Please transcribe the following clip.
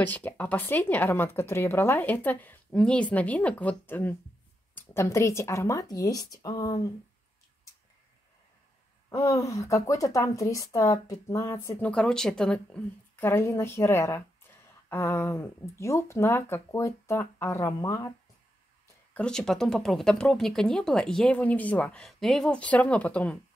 Девочки, а последний аромат, который я брала, это не из новинок. Вот там третий аромат есть. Какой-то там 315. Ну, короче, это Каролина Херрера. Dupe на какой-то аромат. Короче, потом попробую. Там пробника не было, и я его не взяла. Но я его все равно потом.